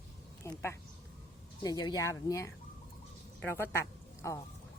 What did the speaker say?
เห็นปะ เนี่ยยาวๆแบบเนี้ย เราก็ตัดออก